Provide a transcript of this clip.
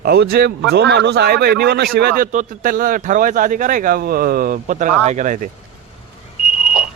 अहो, जो माणूस आई बहिणीवरनं शिव्या देतो त्याला ठरवायचा अधिकार आहे का पत्रकार आहे का नाही ते?